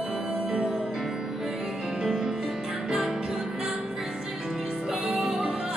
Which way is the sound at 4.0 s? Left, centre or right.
Centre.